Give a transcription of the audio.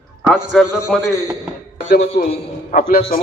आज कर्जतमध्ये माध्यमातून आपल्या समोर.